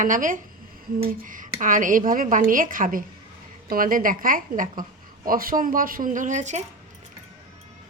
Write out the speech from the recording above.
বানাবে আর এইভাবে বানিয়ে খাবে। তোমাদের দেখায়, দেখো অসম্ভব সুন্দর হয়েছে।